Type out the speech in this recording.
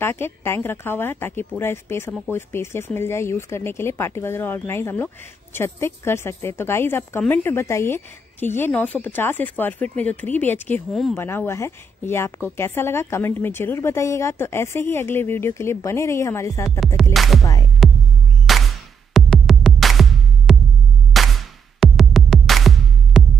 के टैंक रखा हुआ है ताकि पूरा स्पेस हमको स्पेशियस मिल जाए यूज़ करने के लिए, पार्टी वगैरह ऑर्गेनाइज हम लोग छत पे कर सकते हैं। तो गाइज आप कमेंट में बताइए कि ये 950 स्क्वायर फीट में जो 3 BHK home बना हुआ है ये आपको कैसा लगा, कमेंट में जरूर बताइएगा। तो ऐसे ही अगले वीडियो के लिए बने रहिए हमारे साथ, तब तक के लिए बाय।